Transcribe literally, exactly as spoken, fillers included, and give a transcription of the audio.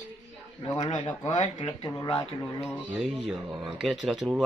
Lho ngono to, Gus, gelem celulu-celulu. Ya iya, iki celulu.